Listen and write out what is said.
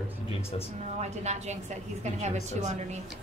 You jinxed us. No, I did not jinx it. He's going to have a 2 underneath.